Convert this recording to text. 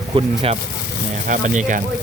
คุณครับเนี่ยครับบรรยากาศ